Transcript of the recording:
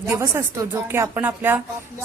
दिवस असतो जो की आपण आपल्या.